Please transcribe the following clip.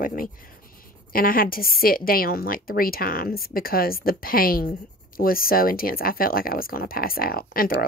With me. And I had to sit down like 3 times because the pain was so intense. I felt like I was going to pass out and throw